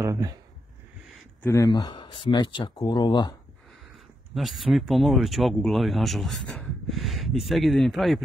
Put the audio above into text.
Gde nema smeća, korova. Znaš što smo mi pomalo već oguglali, nažalost. I Segedin je pravi.